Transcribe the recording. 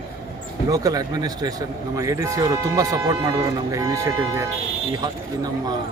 Local administration, ನಮ್ಮ ADC ಅವರು ತುಂಬ ಸಪೋರ್ಟ್ ಮಾಡಿದ್ರು ನಮಗೆ ಇನಿಷಿಯೇಟಿವ್ಗೆ. ಈ ನಮ್ಮ.